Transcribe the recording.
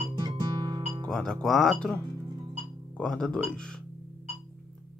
Corda 4, corda 2.